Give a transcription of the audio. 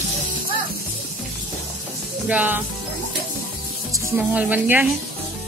पूरा माहौल बन गया है।